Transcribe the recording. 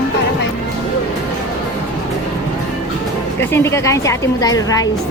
Para kayo. Kasi hindi kakain si ate mo dahil rice.